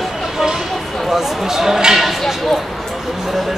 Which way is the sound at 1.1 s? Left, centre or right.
Centre.